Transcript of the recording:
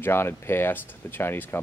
John had passed the Chinese company.